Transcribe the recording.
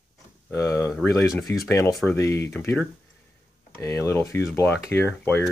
Relays and a fuse panel for the computer. And a little fuse block here.